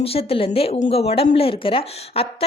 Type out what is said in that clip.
நிமிஷத்துலேருந்தே உங்கள் உடம்புல இருக்கிற அத்தனை